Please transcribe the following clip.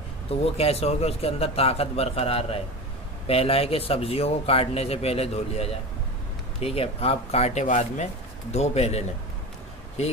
तो वो कैसे हो कि उसके अंदर ताकत बरकरार रहे। पहला है कि सब्जियों को काटने से पहले धो लिया जाए, ठीक है, आप काटे बाद में, धो पहले लें, ठीक।